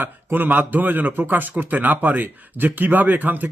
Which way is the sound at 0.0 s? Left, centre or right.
Right.